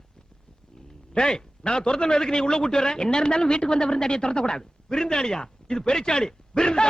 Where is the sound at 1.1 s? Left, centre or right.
Left.